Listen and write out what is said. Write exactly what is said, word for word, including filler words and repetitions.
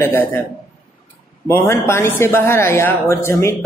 लगा था। मोहन पानी से बाहर आया और जमीन।